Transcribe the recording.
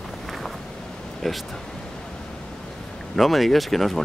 Esto. No me digues que no és bonic.